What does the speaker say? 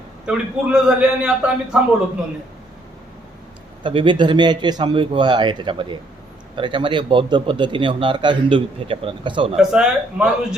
तेवढी पूर्ण झाली आणि आता आम्ही थांबवलोत नोंदणी. तर विविध धर्मियाचे सामूहिक विवाह आहे त्याच्यामध्ये, तर याच्यामध्ये बौद्ध पद्धतीने होणार का हिंदू ह्याच्यापर्यंत कसं होणार? कसं आहे, माणूस.